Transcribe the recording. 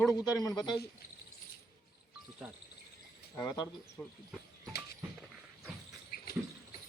થોડુંક ઉતારી મને બતાવજો. સ્ટાર્ટ. હા, બતાડજો થોડુંક.